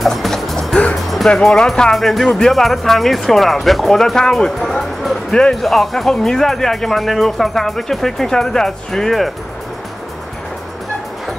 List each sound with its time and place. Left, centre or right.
0.0 s music: centre
1.4 s speech: centre
5.3 s speech: centre
5.6 s speech: centre